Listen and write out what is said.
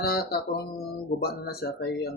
Na ta kung guba na na siya kay ang.